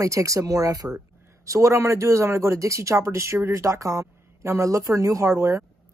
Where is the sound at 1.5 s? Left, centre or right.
Right.